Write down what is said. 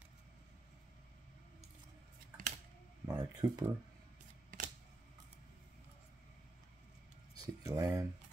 Amari Cooper. CeeDee Lamb.